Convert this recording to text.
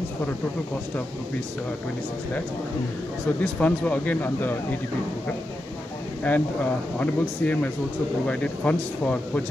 For a total cost of rupees 26 lakhs. So these funds were again under ADB program. And Honorable CM has also provided funds for